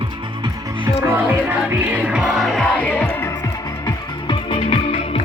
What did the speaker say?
Що робить?